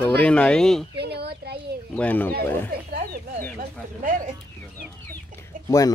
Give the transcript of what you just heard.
Sobrina ahí. Tiene otra ahí. Bueno, pues. Bueno.